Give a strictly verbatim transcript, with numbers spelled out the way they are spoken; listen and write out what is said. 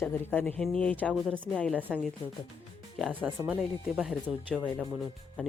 घरी, कारण ह्यांनी यायच्या अगोदरच मी आईला सांगितलं होतं की असं असं म्हणायले ते बाहेर जाऊ जेवायला म्हणून. आणि.